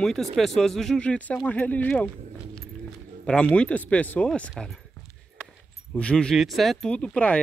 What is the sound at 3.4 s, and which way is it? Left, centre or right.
Speech, left.